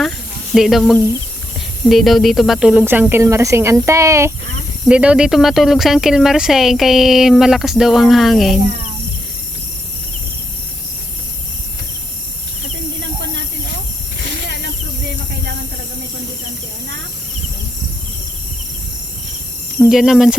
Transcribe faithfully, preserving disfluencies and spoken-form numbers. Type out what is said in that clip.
Di daw mag di daw dito matulog sa Uncle Marsing. Ante. Di daw dito matulog sa Uncle Marsing kay malakas daw ang hangin. At hindi lang po natin, oh. Hindi alam problema, kailangan talaga may kondisyon si anak. Diyan naman sa